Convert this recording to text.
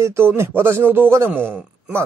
ね、私の動画でも、まあ